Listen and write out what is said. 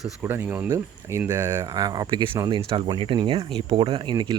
கூட நீங்கள் வந்து இந்த அப்ளிகேஷனை வந்து இன்ஸ்டால் பண்ணிவிட்டு நீங்கள் இப்போ கூட இன்றைக்கி.